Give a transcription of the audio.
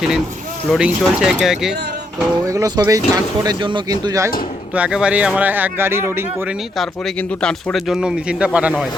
Loading চলছে একে একে। তো এগুলো সবই ট্রান্সপোর্টের জন্য কিন্তু যায়। তো একেবারেই আমরা এক গাড়ি লোডিং করে নিই, তারপরে কিন্তু ট্রান্সপোর্টের জন্য মেশিনটা পাঠানো হয়।